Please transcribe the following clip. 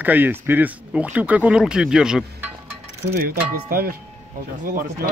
Есть. Ух ты, как он руки держит. Смотри, вот так вот ставишь. Головку.